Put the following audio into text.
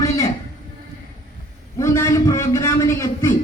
മൂന്നാല് പ്രോഗ്രാമിന് എത്തി.